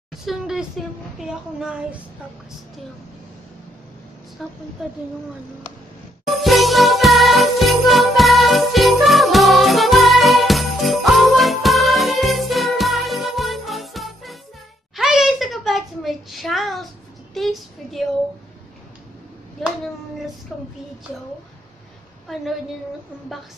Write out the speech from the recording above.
So guys, tingnan mo kaya ako na-stop kasi tingnan mo. So, napunta din yung ano. Jingle bells, jingle bells, jingle all the way. Oh, what fun it is to ride in a one-horse open sleigh. Hi guys! Welcome back to my channel. For today's video, yun yung last kong video. Panood niyo ng unboxing.